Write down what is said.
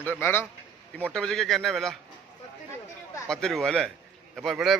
Madam, ഈ മുട്ട ബജിക്കൊക്കെ എന്നാ വില? 10 രൂപ അല്ലേ? അപ്പോൾ ഇവിടെ.